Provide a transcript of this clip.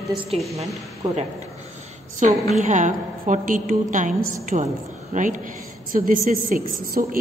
The statement correct. So we have 42 times 12, right? So this is 6. So